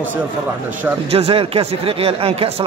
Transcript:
فرحنا الشعب. الجزائر كاس افريقيا، الآن كاس.